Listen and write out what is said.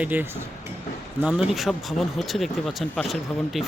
সাইডে নান্দনিক সব ভবন হচ্ছে, দেখতে পাচ্ছেন পাশের ভবনটি।